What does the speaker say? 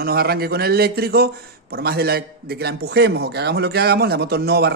No nos arranque con el eléctrico, por más de que la empujemos o que hagamos lo que hagamos, la moto no va a